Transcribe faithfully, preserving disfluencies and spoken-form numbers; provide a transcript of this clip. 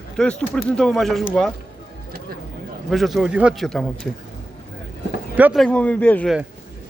To jest stuprocentowa maziarzowa. Wiesz, o co chodzi? Chodźcie tam, chodźcie. Piotrek mu wybierze.